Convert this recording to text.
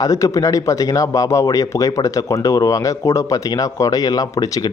அதுக்கு பின்னாடி பார்த்தீங்கன்னா பாபாவுடைய புகைப்படத்தை கொண்டு வருவாங்க. கூட பார்த்தீங்கன்னா கொடையெல்லாம் பிடிச்சிக்கிட்டு.